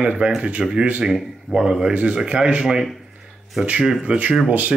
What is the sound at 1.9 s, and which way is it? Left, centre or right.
Speech, right.